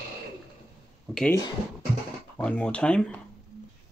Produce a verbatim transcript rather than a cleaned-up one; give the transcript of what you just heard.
Okay, one more time.